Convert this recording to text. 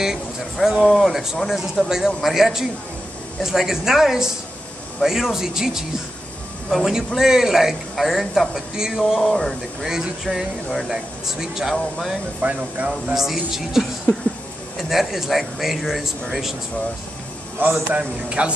Jose Alfredo, Lexones and stuff like that, mariachi, it's like it's nice, but you don't see chichis. But when you play like Iron Tapatio or The Crazy Train or like Sweet Child O' Mine, The Final Countdown, you see chichis. And that is like major inspirations for us. All the time, you know.